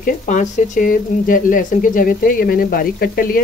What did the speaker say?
5 से 6 लहसुन के जवे थे, ये मैंने बारीक कट कर लिए।